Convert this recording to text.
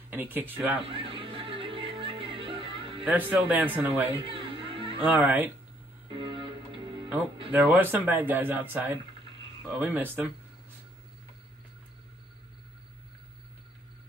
And he kicks you out. They're still dancing away. Alright. Oh, there was some bad guys outside, but we missed them.